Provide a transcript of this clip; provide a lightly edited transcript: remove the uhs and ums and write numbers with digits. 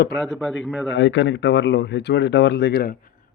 ప్రాతిపదిక మీద ఐకానిక్ టవర్లు, హెచ్ఓడి టవర్ల దగ్గర.